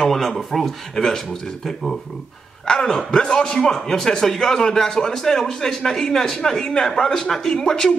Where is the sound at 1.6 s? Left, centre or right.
Centre.